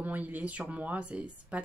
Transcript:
Comment il est sur moi, c'est pas